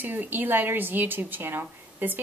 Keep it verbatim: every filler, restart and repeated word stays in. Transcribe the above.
To eLighter's YouTube channel. This